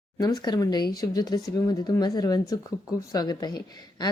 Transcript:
नमस्कार मंडळी, शुभज्योत रेसिपीमध्ये तुम्हा सर्वांचं खूप खूप स्वागत आहे. आज.